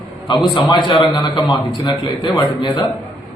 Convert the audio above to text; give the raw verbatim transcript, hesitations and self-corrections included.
తగు సమాచారం గనక మాకు ఇచ్చినట్లయితే వాటి మీద.